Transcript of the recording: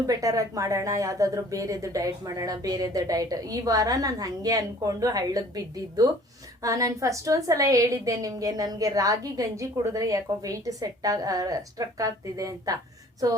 Better ಆಗಿ ಮಾಡೋಣ, ಯಾವುದಾದ್ರೂ ಬೇರೆದು ಡಯಟ್ ಮಾಡೋಣ, ಬೇರೆದು ಡಯಟ್. ಈ ವಾರ ನಾನು ಹಾಗೆ ಅನ್ಕೊಂಡು ಹಳ್ಳಕ್ಕೆ ಬಿದ್ದಿದ್ದು. ನಾನು ಫಸ್ಟ್ ಒಂದ್ಸಲ ಹೇಳಿದ್ದೆ ನಿಮಗೆ, ನನಗೆ ರಾಗಿ ಗಂಜಿ ಕುಡಿದ್ರೆ ಯಾಕೋ ವೆಯ್ಟ್ ಸೆಟ್ ಆಗಿ ಸ್ಟ್ರಕ್ ಆಗ್ತಿದೆ ಅಂತ. ಸೊ.